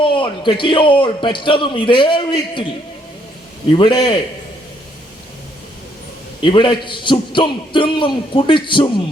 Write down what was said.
കെട്ടിയോൾ പെറ്റതും ഇതേ വീട്ടിൽ. ഇവിടെ ചുട്ടും തിന്നും കുടിച്ചും.